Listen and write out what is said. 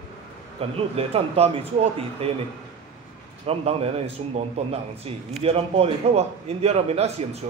Kan lut leh tan ta mi chu aw tih thei a ni. Ram dang nena insumdawn tawnna ang chi India ram pawh a ni tho a, India ramin a siam chhuah.